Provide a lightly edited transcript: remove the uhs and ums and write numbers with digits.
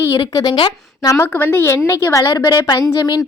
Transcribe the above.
இருக்குதுங்க. நமக்கு வந்து என்னைக்கு வளர்பிறை பஞ்சமின்னு.